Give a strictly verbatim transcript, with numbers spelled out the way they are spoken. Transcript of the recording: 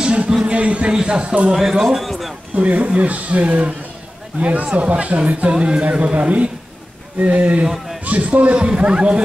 Turnieju tenisa stołowego, który również jest opatrzony cennymi nagrodami. Przy stole ping-pongowym.